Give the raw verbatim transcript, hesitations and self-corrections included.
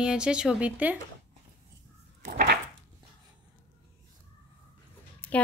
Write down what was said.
নিয়েছে ছবিতে।